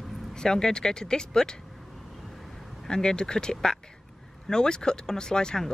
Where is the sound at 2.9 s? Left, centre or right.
Centre.